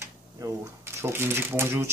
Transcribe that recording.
Çok incik boncuğu.